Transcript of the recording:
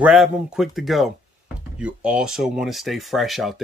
Grab them quick to go. You also want to stay fresh out there.